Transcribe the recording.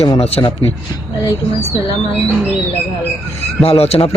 কেমন আছেন আপনি? ওয়ালাইকুম আসসালাম, আলহামদুলিল্লাহ ভালো। ভালো আছেন। আপনার